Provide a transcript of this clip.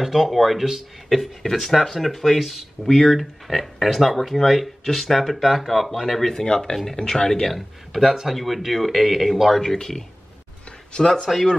Don't worry, just if it snaps into place weird and it's not working right, just snap it back up, line everything up, and try it again. But that's how you would do a larger key. So that's how you would